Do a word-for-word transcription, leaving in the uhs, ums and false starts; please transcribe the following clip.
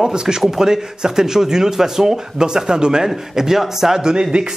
Parce que je comprenais certaines choses d'une autre façon dans certains domaines. Eh bien, ça a donné d'excellents